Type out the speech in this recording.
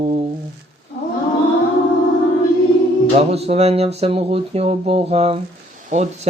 Амінь. Благословення всемогутнього Бога, Отця.